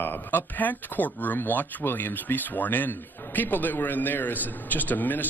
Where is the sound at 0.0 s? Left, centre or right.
Left.